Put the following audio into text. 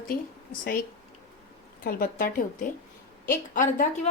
असा एक खलबत्ता ठेवते. एक अर्धा किंवा.